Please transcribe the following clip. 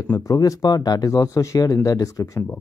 My progress bar, that is also shared in the description box.